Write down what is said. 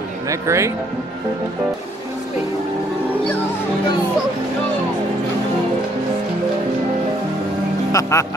Isn't that great?